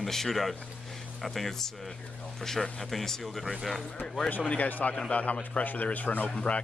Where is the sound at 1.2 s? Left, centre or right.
Centre.